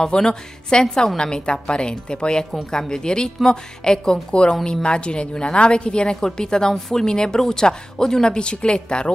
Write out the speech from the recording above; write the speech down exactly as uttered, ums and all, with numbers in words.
Muovono senza una meta apparente. Poi ecco un cambio di ritmo, ecco ancora un'immagine di una nave che viene colpita da un fulmine e brucia o di una bicicletta.